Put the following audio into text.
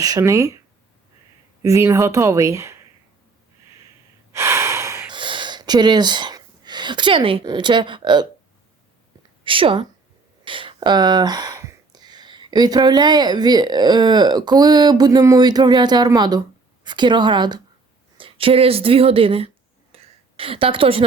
Завершений. Він готовий. Через. Вчений. Що? Коли будемо відправляти армаду в Кіроград? Через 2 години. Так точно.